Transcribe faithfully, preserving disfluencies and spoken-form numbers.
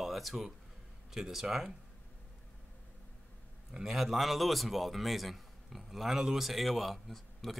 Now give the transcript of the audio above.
That's who did this, all right? And they had Lionel Lewis involved. Amazing. Lionel Lewis at A O L. Look.